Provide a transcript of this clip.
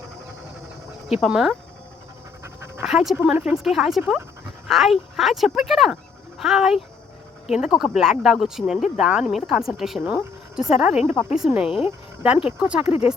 కిపమ్మా, hi చెప్పు మన ఫ్రెండ్స్కి, హాయ్ చెప్పు, హాయ్ హాయ్ చెప్పు ఇక్కడ, హాయ్. కిందకు ఒక బ్లాక్ డాగ్ వచ్చిందండి, దాని మీద కాన్సన్ట్రేషను. చూసారా, రెండు పప్పీస్ ఉన్నాయి, దానికి ఎక్కువ చాకరీ చేస్తుంది.